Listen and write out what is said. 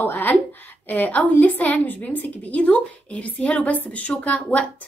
أو أقل، أو لسه يعني مش بيمسك بإيده، اهرسيها له بس بالشوكة وقت.